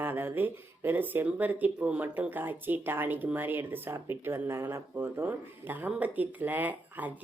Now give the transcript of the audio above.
அதாவது வெறும் செம்பருத்தி பூ மட்டும் காய்ச்சி டானிக் மாதிரி எடுத்து சாப்பிட்டு வந்தாங்கன்னா போதும். தாம்பத்தியத்தில்.